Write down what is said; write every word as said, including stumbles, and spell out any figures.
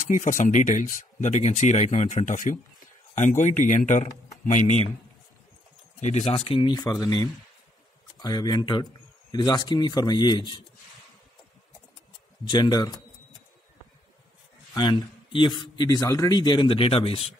Me for some details that you can see right now in front of you. I am going to enter my name. It is asking me for the name. I have entered. It is asking me for my age, gender, and if it is already there in the database,